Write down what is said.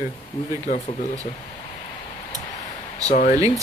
Udvikle og forbedre sig. Så link.